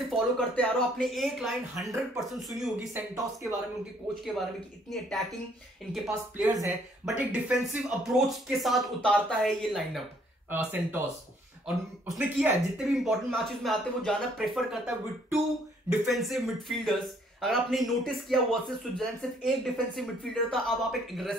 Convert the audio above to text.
Follow करते आ रहे हो, आपने एक लाइन 100% सुनी होगी सेंटोस के बारे में, उनके कोच के बारे में कि इतनी अटैकिंग इनके पास प्लेयर्स हैं, बट एक डिफेंसिव अप्रोच के साथ उतारता है ये लाइनअप सेंटोस, और उसने किया है। जितने भी इंपॉर्टेंट मैचेस में आते हैं वो जाना प्रेफर करता है with 2 defensive midfielders. अगर आपने नोटिस किया वर्सेस स्विट्जरलैंड सिर्फ एक डिफेंसिव मिडफील्डर था, अब आप एक